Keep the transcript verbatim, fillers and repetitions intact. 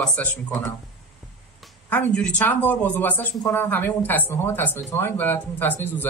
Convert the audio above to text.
بستش می‌کنم. همینجوری چند بار باز و بستش می‌کنم، همه اون تسمه ها، تسمه time و اون تسمه.